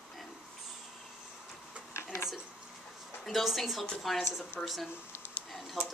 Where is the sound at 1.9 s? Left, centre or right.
Left.